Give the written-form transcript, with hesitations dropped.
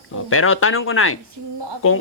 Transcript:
Oh, pero tanong ko, Nay, Gising na ako. Kung